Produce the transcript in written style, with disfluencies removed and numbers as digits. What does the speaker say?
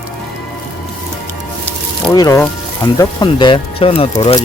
오히려 안 덮은데 저는 도라지.